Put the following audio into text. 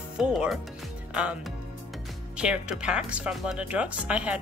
Four character packs from London Drugs. I had